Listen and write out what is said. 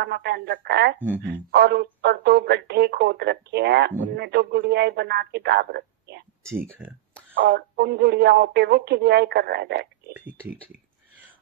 पहन रखा है और उस पर दो गड्ढे खोद रखे हैं, उनमें दो गुड़ियाएं बना के दाब रखी हैं। ठीक है। और उन गुड़ियाओं पे वो क्रियाएं कर रहा है बैठ के। ठीक ठीक ठीक।